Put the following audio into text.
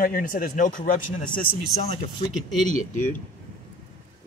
You're gonna say there's no corruption in the system? You sound like a freaking idiot, dude.